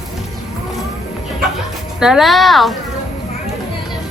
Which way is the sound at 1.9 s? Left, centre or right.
Centre.